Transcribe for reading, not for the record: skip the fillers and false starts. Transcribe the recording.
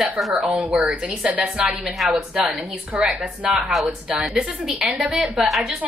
For her own words. And he said that's not even how it's done, and he's correct, that's not how it's done. This isn't the end of it, but I just